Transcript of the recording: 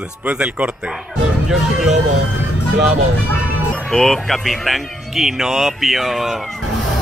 Después del corte. Yoshi Globo. Globo. Uf, Capitán Kinopio.